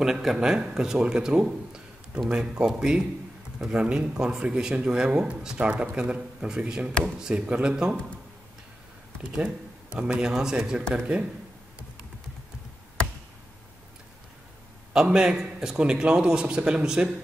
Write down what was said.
Connect करना है console के थ्रू। तो मैं copy running configuration जो है वो स्टार्टअप के अंदर कॉन्फ़िगरेशन को सेव कर लेता हूँ। ठीक है, अब मैं यहाँ से एग्जिट करके अब मैं इसको निकला हूँ तो वो सबसे पहले मुझसे